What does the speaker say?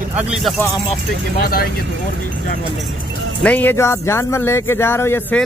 अगली दफ़ा हम हफ्ते के बाद आएंगे तो और भी जानवर लेंगे। नहीं, ये जो आप जानवर लेके जा रहे हो ये सेल।